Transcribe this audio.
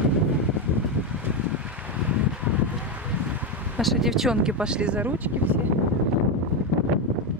Наши девчонки пошли за ручки все.